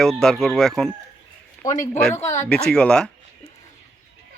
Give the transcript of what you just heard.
উদ্ধার করব এখন। অনেক বড় কলা। বিচি কলা।